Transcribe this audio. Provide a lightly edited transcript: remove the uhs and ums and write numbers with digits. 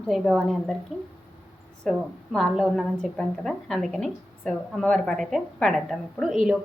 జై భవాని అందరికీ. సో మాల్లో ఉన్నామని చెప్పాను కదా, అందుకని సో అమ్మవారి పాట అయితే పాడేద్దాం ఇప్పుడు. ఈలోపు.